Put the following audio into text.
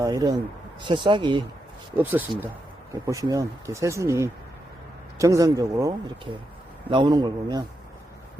이런 새싹이 없었습니다. 보시면 이렇게 새순이 정상적으로 이렇게 나오는 걸 보면.